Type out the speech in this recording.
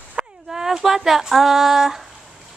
Hi you guys, what the?